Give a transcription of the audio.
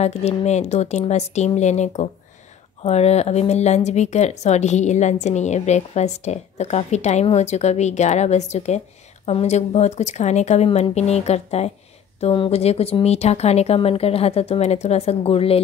कि दिन में 2-3 बार स्टीम लेने को। और अभी मैं लंच भी कर, सॉरी ये लंच नहीं है, ब्रेकफास्ट है। तो काफ़ी टाइम हो चुका, अभी 11 बज चुके हैं और मुझे बहुत कुछ खाने का भी मन भी नहीं करता है। तो मुझे कुछ मीठा खाने का मन कर रहा था, तो मैंने थोड़ा सा गुड़ ले।